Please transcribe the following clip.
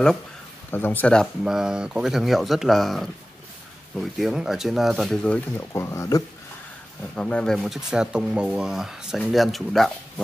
Lốc là dòng xe đạp mà có cái thương hiệu rất là nổi tiếng ở trên toàn thế giới, thương hiệu của Đức. Hôm nay về một chiếc xe tông màu xanh đen chủ đạo.